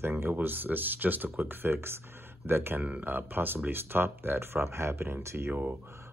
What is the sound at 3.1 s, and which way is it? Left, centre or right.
Speech, right.